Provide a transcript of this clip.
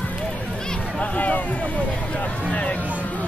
Uh-oh. Dropped some eggs.